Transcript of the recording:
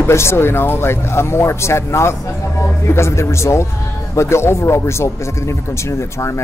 But still, you know, like I'm more upset not because of the result, but the overall result, because I couldn't even continue the tournament.